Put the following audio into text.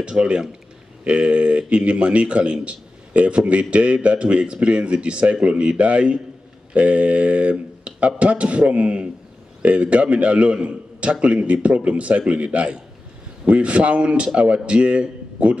Petroleum in Manicaland. From the day that we experienced the cyclone Idai, apart from the government alone tackling the problem cyclone Idai, we found our dear good